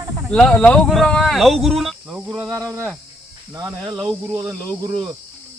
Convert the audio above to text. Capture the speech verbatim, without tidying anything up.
Love ಗುರು ಅವ. Love ಗುರುನ. Love ಗುರು ಅದಾರ ಅವ್ರ. ನಾನು ಲವ್ ಗುರು ಅದನ್, ಲವ್ ಗುರು.